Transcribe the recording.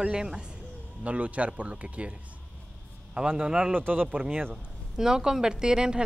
Problemas. No luchar por lo que quieres. Abandonarlo todo por miedo. No convertir en